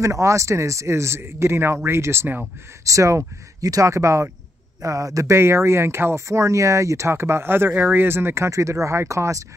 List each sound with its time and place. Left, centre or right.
0.0 s speech: right
2.8 s speech: right
4.8 s a man's voice: right
5.4 s speech: right
6.2 s speech: right
8.5 s speech: right